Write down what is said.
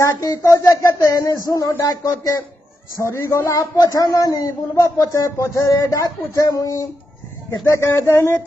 ଡାକି କହୁଛେ କେତେ ନି ଶୁନ ଡାକକେ, ସରିଗଲା ପଛେ ନାନୀ ବୁଲବ ପଛେ ପଛରେ ଡାକୁଛେ ମୁଇଁ। କେତେ କେ ଦେମି।